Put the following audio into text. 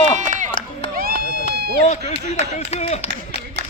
와, 결승이다, 결승.